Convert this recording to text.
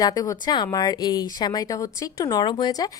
যাতে হচ্ছে আমার এই সেমাইটা হচ্ছে একটু নরম হয়ে যায়।